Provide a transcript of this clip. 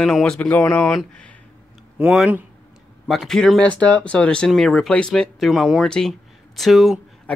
On what's been going on. One, my computer messed up, so they're sending me a replacement through my warranty. Two, I